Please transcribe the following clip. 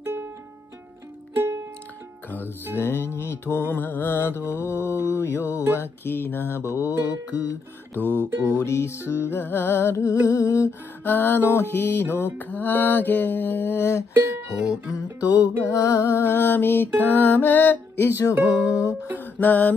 風に戸惑う弱気な僕、通りすがるあの日の影、本当は見た目以上。